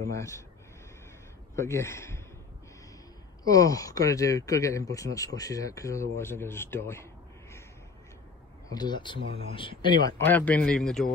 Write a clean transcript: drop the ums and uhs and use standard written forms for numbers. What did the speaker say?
Mouth. But yeah. Oh, gotta get them butternut squashes out because otherwise I'm gonna just die. I'll do that tomorrow night. Anyway, I have been leaving the door.